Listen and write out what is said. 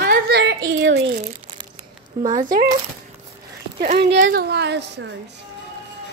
Mother alien. Mother? And there's a lot of sons.